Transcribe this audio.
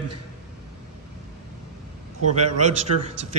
Corvette Roadster. It's a